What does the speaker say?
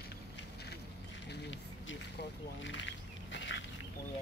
And you've caught one already.